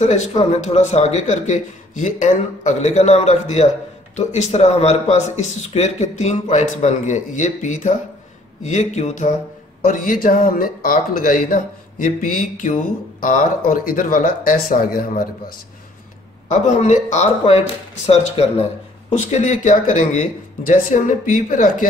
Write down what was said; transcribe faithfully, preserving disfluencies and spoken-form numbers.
तरह इसको हमने थोड़ा सा आगे करके ये एन अगले का नाम रख दिया। तो इस तरह हमारे पास इस स्क्वायर के तीन पॉइंट्स बन गए। ये P था, ये Q था और ये जहां हमने आर्क लगाई ना, ये P Q R और इधर वाला S आ गया हमारे पास। अब हमने are point search करना है, उसके लिए क्या करेंगे, जैसे हमने P पे रख के।